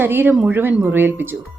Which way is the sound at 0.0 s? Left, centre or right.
Right.